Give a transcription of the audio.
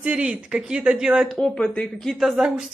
Какие-то делает опыты, какие-то.